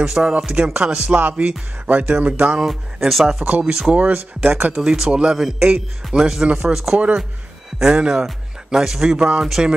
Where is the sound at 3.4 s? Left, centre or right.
Right.